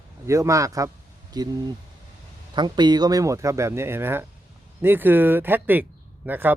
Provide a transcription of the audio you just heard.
เยอะมากครับ กิน ทั้งปีก็ไม่หมดครับแบบนี้เห็นไหมฮะ นี่คือแท็กติกนะครับ